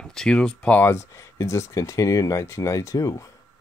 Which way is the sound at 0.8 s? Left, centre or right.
Left.